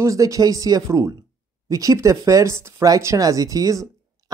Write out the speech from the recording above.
Use the KCF rule. We keep the first fraction as it is.